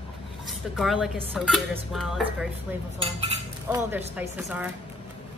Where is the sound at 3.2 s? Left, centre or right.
Centre.